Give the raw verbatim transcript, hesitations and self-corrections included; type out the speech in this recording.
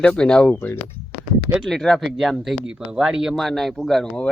ટપીને આવવું પડ્યું, એટલી ટ્રાફિક જામ થઈ ગઈ. પણ વાડીએ માં ના પુગાડું હવે.